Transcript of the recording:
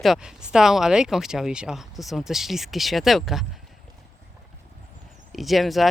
To z całą alejką chciał iść. O, tu są te śliskie światełka. Idziemy zobaczyć.